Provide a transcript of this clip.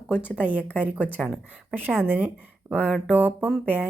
കൊച്ചു തയ്യക്കാരി കൊച്ചാണ്. പക്ഷേ അതിന് ടോപ്പും.